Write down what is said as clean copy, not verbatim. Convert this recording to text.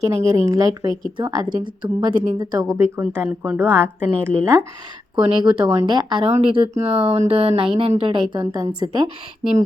ನನಗೆ ring light ಬೇಕಿತ್ತು. ಅದರಿಂದ ತುಂಬ ದಿನದಿಂದ ತೊಗೋಬೇಕು ಅಂತ ಅಂದ್ಕೊಂಡು ಆಗ್ತಾನೆ ಇರಲಿಲ್ಲ. ಕೊನೆಗೂ ತೊಗೊಂಡೆ. ಅರೌಂಡ್ ಇದು ಒಂದು 900 ಆಯಿತು ಅಂತ ಅನಿಸುತ್ತೆ. ನಿಮ್ಗೆ.